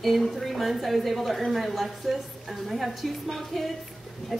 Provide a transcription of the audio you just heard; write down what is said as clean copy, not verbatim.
In 3 months, I was able to earn my Lexus. I have two small kids. I